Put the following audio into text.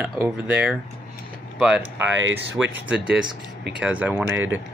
Over there, but I switched the discs because I wanted